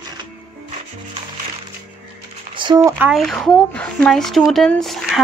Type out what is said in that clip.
So I hope my students